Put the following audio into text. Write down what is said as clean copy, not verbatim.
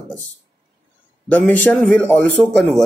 The mission will also convert.